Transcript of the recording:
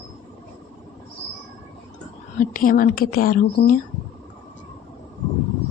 مٹھیاں بن کے تیار ہو گئیاں۔